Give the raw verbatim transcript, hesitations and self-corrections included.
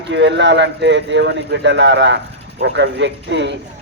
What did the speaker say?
వెళ్ళాలంటే దేవుని బిడ్డలారా, ఒక వ్యక్తి.